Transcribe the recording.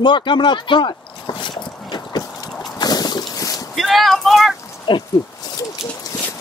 More coming up front. Get out, Mark!